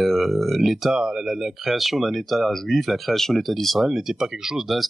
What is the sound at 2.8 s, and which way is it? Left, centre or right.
Speech, centre.